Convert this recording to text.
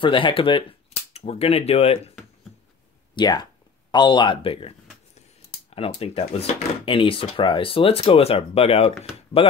For the heck of it, we're going to do it. Yeah, a lot bigger. I don't think that was any surprise. So let's go with our Bugout.